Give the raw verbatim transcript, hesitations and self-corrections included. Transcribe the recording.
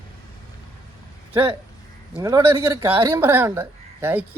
പക്ഷേ നിങ്ങളോട് എനിക്കൊരു കാര്യം പറയാനുണ്ട്. ലൈക്ക്.